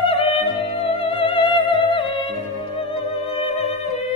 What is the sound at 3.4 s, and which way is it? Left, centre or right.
Music, centre.